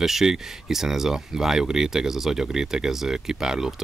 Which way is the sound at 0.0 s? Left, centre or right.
Centre.